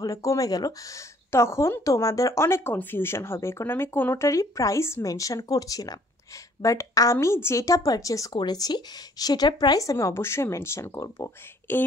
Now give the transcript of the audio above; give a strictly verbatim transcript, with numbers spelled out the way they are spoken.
কমে গেল, তখন তোমাদের অনেক কনফিউশন হবে। কারণ আমি কোনোটারই প্রাইস মেনশন করছি না, বাট আমি যেটা পারচেস করেছি সেটার প্রাইস আমি অবশ্যই মেনশন করব। এই।